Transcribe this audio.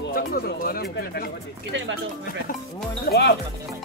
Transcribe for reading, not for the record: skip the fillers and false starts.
Sakto to ko na. Kita ni baso, my friend. Wow.